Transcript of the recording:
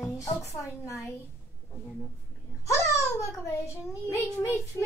Ook van mij. Ja, nog. Hallo, welkom bij deze nieuwe Mitch, Mitch.